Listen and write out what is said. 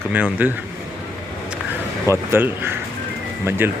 வந்து வத்தல், மஞ்சள்.